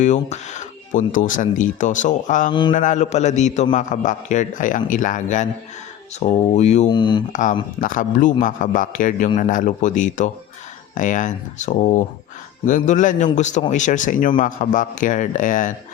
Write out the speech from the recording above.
Yung puntusan dito. So, ang nanalo pala dito, mga ka-backyard, ay ang Ilagan. So, yung naka-blue, mga ka-backyard, yung nanalo po dito. Ayan. So, hanggang doon lang yung gusto kong i-share sa inyo, mga ka-backyard. Ayan.